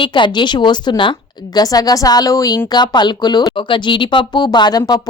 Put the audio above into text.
Cut చేసి పోస్తున్నా. గసగసాలు ఇంకా పలుకులు, ఒక జీడిపప్పు, బాదం పప్పు.